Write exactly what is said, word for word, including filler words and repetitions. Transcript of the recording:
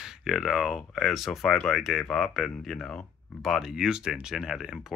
You know, and so finally I gave up and, you know, bought a used engine, had to import.